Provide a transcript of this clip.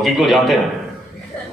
फकीर को जानते हैं?